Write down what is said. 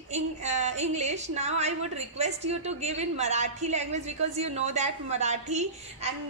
In English. Now I would request you to give in Marathi language because you know that Marathi and.